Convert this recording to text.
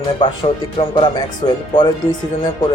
500 অতিক্রম করা ম্যাক্সওয়েল পরের দুই সিজনে করে।